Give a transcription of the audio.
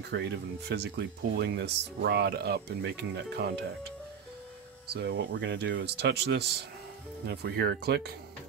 Creative and physically pulling this rod up and making that contact. So what we're going to do is touch this, and if we hear a click,